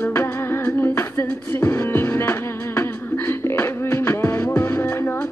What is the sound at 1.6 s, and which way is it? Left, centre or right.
Music, left.